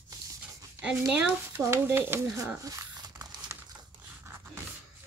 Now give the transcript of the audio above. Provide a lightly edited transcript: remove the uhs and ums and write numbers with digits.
And now fold it in half.